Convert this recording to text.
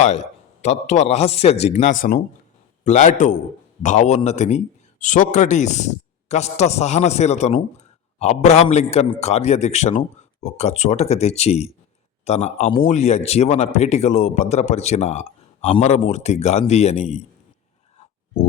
తత్వ రహస్య జిజ్ఞాసను, Plato భావోన్నతిని, Socrates కష్ట సహనశీలతను, Abraham Lincoln కార్యదీక్షను ఒక్క చోటకు తెచ్చి తన అమూల్య జీవన పేటికలో భద్రపరిచిన అమరమూర్తి గాంధీ అని.